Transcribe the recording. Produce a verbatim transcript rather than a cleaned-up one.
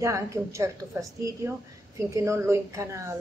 Dà anche un certo fastidio finché non lo incanalo.